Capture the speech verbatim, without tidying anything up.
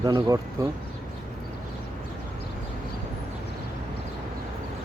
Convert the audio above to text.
গর্ত।